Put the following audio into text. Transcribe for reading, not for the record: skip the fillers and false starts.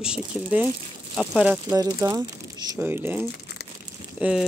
Bu şekilde aparatları da şöyle.